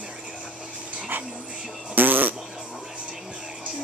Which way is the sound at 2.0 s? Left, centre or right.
Right.